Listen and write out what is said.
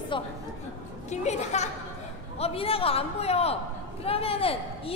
있어. 김민아. 미나가 안 보여. 그러면은.